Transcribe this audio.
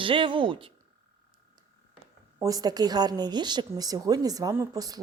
Живуть. Ось такий гарний віршик ми сьогодні з вами послухали.